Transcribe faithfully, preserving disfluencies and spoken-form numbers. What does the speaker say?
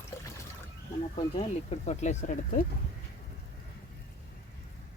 நம்ம கொஞ்சம் liquid fertiliser எடுத்து.